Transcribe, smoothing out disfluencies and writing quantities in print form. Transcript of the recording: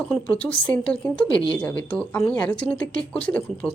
তখন প্রচুর সেন্টার কিন্তু বেরিয়ে যাবে। তো আমি অ্যারো চিহ্নতে ক্লিক করছি, দেখুন।